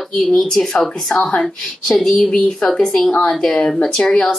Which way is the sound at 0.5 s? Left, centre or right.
Centre.